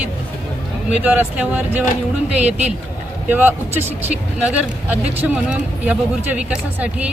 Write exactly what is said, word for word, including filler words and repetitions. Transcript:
उमेदवार असल्यावर जेव्हा निवडून ते येतील तेव्हा उच्च शिक्षित नगर अध्यक्ष म्हणून या भगूरच्या विकासासाठी.